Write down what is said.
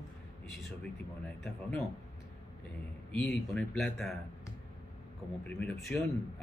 y si sos víctima de una estafa o no. Ir y poner plata como primera opción.